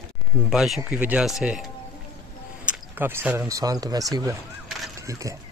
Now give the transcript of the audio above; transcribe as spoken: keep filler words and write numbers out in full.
बारिशों की वजह से काफ़ी सारा नुकसान तो वैसे ही हुआ है, ठीक है।